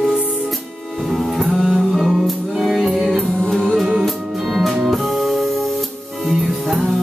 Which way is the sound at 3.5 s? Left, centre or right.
Centre.